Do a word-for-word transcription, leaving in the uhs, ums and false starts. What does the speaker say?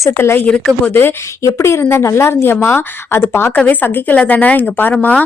இருக்கும்போது எப்படி இருந்தா, நல்லா இருந்தியம்மா, அது பார்க்கவே சகிக்கல தானே, இங்க பாருமா.